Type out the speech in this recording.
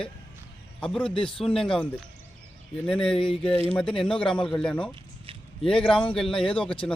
అభివృద్ధి శూన్యంగా ఉంది. నేను ఈ మధ్యన ఎన్నో గ్రామాలకు వెళ్ళాను. ఏ గ్రామంకి వెళ్ళినా ఏదో ఒక చిన్న